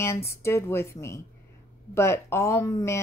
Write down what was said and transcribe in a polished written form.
stood with me, but all men.